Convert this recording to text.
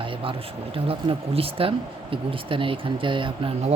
1200। এটা হলো আপনার গুলিস্তান। এই গুলিস্তানের এখান যায় আপনার নবাব।